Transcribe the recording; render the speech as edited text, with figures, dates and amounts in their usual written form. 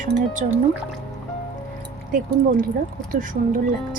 জন্য। দেখুন বন্ধুরা, কত সুন্দর লাগছে।